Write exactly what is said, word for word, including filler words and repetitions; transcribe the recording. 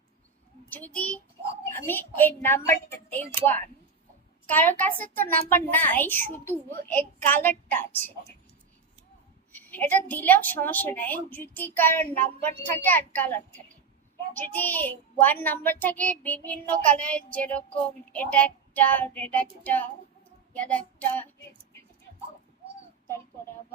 যদি আমি এই নাম্বারটা দিই ওয়ান, কারোর কাছে তো নাম্বার নাই, শুধু এই কালারটা আছে, এটা দিলেও সমস্যা নাই। যদি কারোর নাম্বার থাকে আর কালার থাকে, যদি ওয়ান নাম্বার থাকে বিভিন্ন কালারের, যেরকম এটা একটা, রেড একটা, ইয়েলো একটা, তারপরে আবার।